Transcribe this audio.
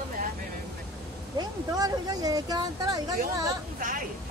影唔到啊！你去咗夜間，得啦，而家影啦。公仔。